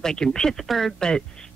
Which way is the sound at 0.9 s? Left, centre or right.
Centre.